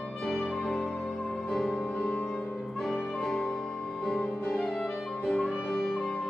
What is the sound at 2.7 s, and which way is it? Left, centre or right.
Music, centre.